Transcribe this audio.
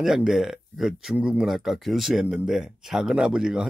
한양대 그 중국문학과 교수였는데 작은 아버지가.